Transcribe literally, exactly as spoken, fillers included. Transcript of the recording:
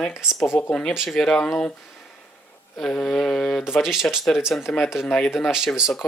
Z powłoką nieprzywieralną, dwadzieścia cztery centymetry na jedenaście wysokości.